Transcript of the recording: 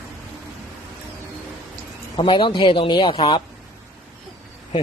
ทำไมต้องเทตรงนี้อะครับ?